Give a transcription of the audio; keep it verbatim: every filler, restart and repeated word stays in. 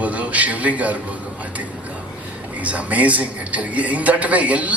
Shivalinga ಇರ್ಬೋದು, I think is amazing actually in that way. ಎಲ್ಲ.